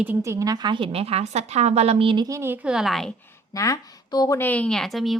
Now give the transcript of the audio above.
จริง ๆนะคะ เห็นไหมคะศรัทธาบารมีในที่นี้คืออะไรนะ ตัวคุณเองเนี่ยจะมี